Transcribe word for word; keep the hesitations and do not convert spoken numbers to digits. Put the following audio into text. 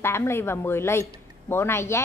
tám ly và mười ly. Bộ này giá.